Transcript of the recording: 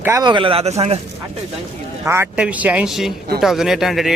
काय भाव गेला दादा, सांगा. हा 2880, 2800.